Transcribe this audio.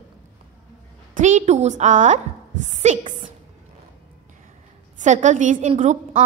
3 twos are 6. Circle these in group.